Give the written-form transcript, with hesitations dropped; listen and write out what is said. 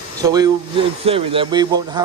So we, in theory then, we won't have